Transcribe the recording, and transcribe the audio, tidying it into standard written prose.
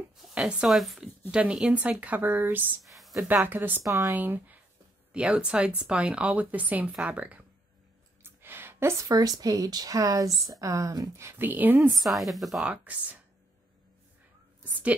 So I've done the inside covers, the back of the spine, the outside spine, all with the same fabric. This first page has the inside of the box stitched.